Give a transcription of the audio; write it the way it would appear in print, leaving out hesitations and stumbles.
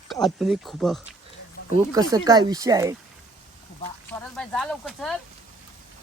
आतमध्ये खूप बघू कसं काय विषय आहे. स्वराज भाई, जा लवकर, चल.